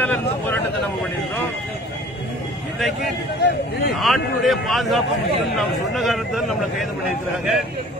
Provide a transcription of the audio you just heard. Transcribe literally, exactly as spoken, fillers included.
இந்த போராட்டத்தை நம்ம பண்ணியிருந்தோம். இன்றைக்கு நாட்டினுடைய பாதுகாப்பு முக்கியம் நாம் சொன்ன காரணத்தால் நம்மளை கைது பண்ணியிருக்கிறாங்க.